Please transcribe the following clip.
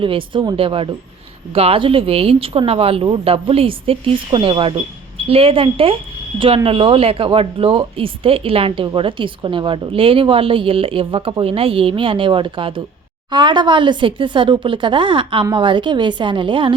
వేస్తూ ఉండేవాడు. గాజులు వేయించుకున్న వాళ్ళు డబ్బులు ఇస్తే తీసుకునేవాడు, లేదంటే జొన్నలో లేక వడ్లో ఇస్తే ఇలాంటివి కూడా తీసుకునేవాడు. లేని వాళ్ళు ఇవ్వకపోయినా ఏమీ అనేవాడు కాదు. ఆడవాళ్ళు శక్తి స్వరూపులు కదా, అమ్మవారికి వేశానులే అని.